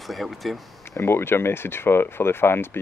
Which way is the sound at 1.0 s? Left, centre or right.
Left.